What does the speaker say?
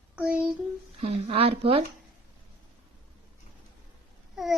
Queen. ହଁ, R for?